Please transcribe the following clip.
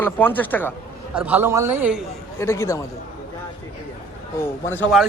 50 টাকা। আর ভালো মাল নেই? এই এটা কি দাম আছে? ও মানে সব 250।